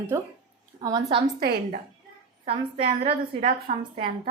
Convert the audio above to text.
ಒಂದು ಸಂಸ್ಥೆಯಿಂದ, ಸಂಸ್ಥೆ ಅಂದರೆ ಅದು ಸಿಡಾಕ್ ಸಂಸ್ಥೆ ಅಂತ.